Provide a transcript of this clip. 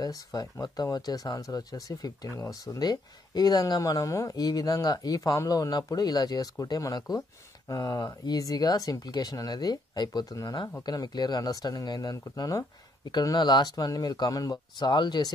Plus 5 మొత్తం వచ్చేసి answer వచ్చేసి 15గా వస్తుంది. ఈ విధంగా మనము ఈ విధంగా ఈ ఫామ్లో ఉన్నప్పుడు ఇలా చేసుకుంటే మనకు ఈజీగా సింప్లిఫికేషన్ అనేది అయిపోతుంది అన్న. ఓకేనా, మీకు క్లియర్గా అండర్స్టాండింగ్ అయింది అనుకుంటున్నాను. ఇక్కడ ఉన్న లాస్ట్ వన్ని మీరు కామెంట్ సాల్వ్ చేసి.